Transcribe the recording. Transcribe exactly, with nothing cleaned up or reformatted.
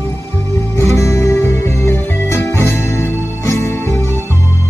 (no speech)